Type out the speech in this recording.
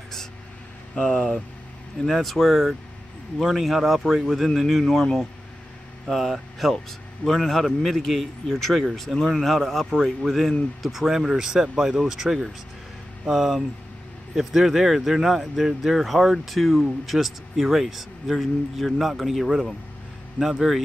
And that's where learning how to operate within the new normal helps. Learning how to mitigate your triggers and learning how to operate within the parameters set by those triggers. If they're there, they're hard to just erase. You're not going to get rid of them. Not very